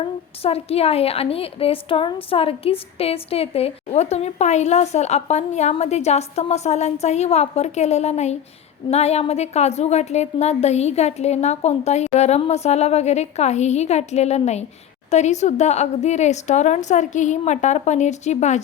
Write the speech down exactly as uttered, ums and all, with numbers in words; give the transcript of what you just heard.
सारखी आहे आणि रेस्टॉरंटसारखीच टेस्ट येते. व तुम्ही पाहिलं असाल, आपण यामध्ये जास्त मसाल्यांचाही वापर केलेला नाही, ना यामध्ये काजू घातलेत, ना दही घातले, ना कोणताही गरम मसाला वगैरे काहीही घातलेला नाही. तरीसुद्धा अगदी रेस्टॉरंटसारखी ही मटार पनीरची भाजी.